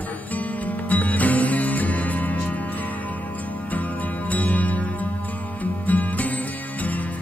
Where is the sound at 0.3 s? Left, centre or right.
Left.